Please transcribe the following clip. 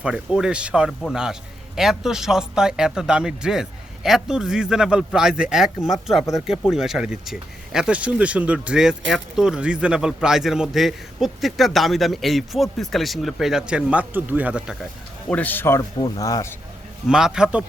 অফারে। ওরে সর্বনাশ, এত সস্তায় এত দামি ড্রেস, এত রিজনেবল প্রাইসে একমাত্র আপনাদেরকে পূর্ণিমা শাড়ি দিচ্ছে। এত সুন্দর সুন্দর ড্রেস এত রিজনেবল প্রাইসের মধ্যে প্রত্যেকটা দামি দামি এই 4 পিস কালেকশনগুলো পেয়ে যাচ্ছেন মাত্র 2000 টাকায়। ওরে সর্বনাশ, মাথা তো।